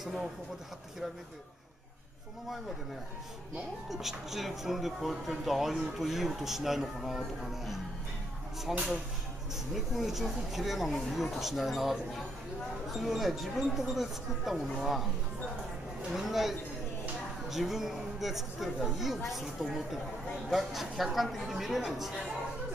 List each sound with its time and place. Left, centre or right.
3.9 s speech: centre
16.1 s speech: centre